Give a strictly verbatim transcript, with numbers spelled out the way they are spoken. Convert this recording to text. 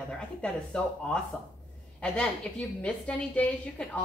I think that is so awesome. And then if you've missed any days, you can